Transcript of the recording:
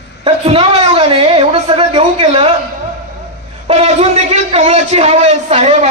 तर चुनाव आयोगाने एवढं सगळं देऊ केलं, पण अजून देखील कमळाची हवा आहे साहेब.